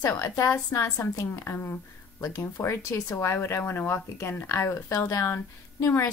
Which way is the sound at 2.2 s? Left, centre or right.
Left.